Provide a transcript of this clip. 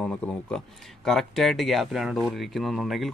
എന്നൊക്കെ നോക്കുക. കറക്റ്റായിട്ട് ഗ്യാപ്പിലാണ് ഡോർ ഇരിക്കുന്നതെന്നുണ്ടെങ്കിൽ.